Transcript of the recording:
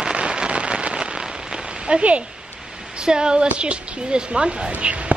Okay, so let's just cue this montage.